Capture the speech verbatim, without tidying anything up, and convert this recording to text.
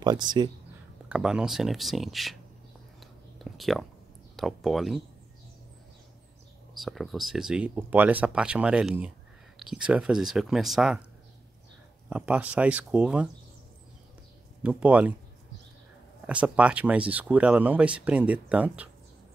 Pode ser, acabar não sendo eficiente. Então aqui, ó, tá o pólen. Só pra vocês aí. O pólen é essa parte amarelinha. O que que você vai fazer? Você vai começar a passar a escova no pólen. Essa parte mais escura, ela não vai se prender tanto.